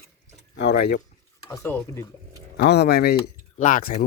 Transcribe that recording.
เอาอะไรยก เอาโซ่ไปดิน เอาทำไมไม่ลากใส่